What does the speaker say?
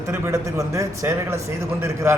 திருப்பீடத்துக்கு வந்து சேவைகளை செய்து கொண்டு இருக்கிறாங்க.